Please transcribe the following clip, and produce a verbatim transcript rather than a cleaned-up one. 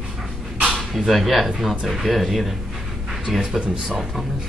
He's like, yeah, it's not so good either. Did you guys put some salt on this?